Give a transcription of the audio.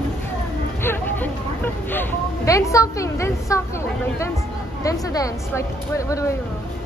Dance something, like dance a dance. Like what do we do?